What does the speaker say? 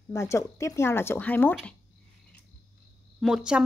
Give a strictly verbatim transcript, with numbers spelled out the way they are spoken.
Và chậu tiếp theo là chậu hai mươi mốt này, một trăm.